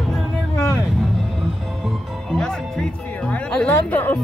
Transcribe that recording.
The neighborhood. Got some treats for you right up I love the